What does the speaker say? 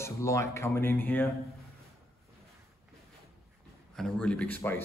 Some light coming in here and a really big space.